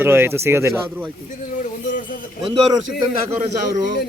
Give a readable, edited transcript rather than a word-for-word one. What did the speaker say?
ಆಯಿತು, ಸಿಗೋದಿಲ್ಲ. ಆದ್ರೂ ಆಯ್ತು, 1.5 ವರ್ಷಕ್ಕೆ ತಂದು ಹಾಕೋರೆ ಸರ್ ಅವರು.